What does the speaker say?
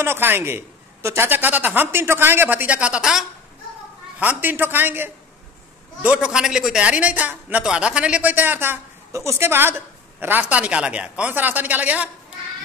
दोनों खाएंगे। तो चाचा कहता था हम तीन ठो खाएंगे, भतीजा कहता था हम तीन ठो खाएंगे। दो ठो खाने के लिए कोई तैयार ही नहीं था, न तो आधा खाने के लिए कोई तैयार था। तो उसके बाद रास्ता निकाला गया। कौन सा रास्ता निकाला गया?